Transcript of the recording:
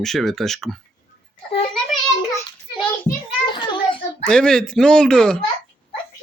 Evet aşkım. Evet, ne oldu?